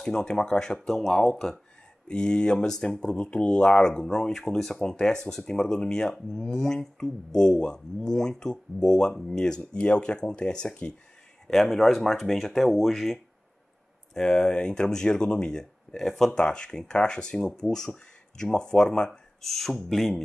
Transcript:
Que não tem uma caixa tão alta e ao mesmo tempo um produto largo. Normalmente quando isso acontece, você tem uma ergonomia muito boa, muito boa mesmo. E é o que acontece aqui. É a melhor Smart Band até hoje em termos de ergonomia. É fantástica, encaixa assim no pulso de uma forma sublime.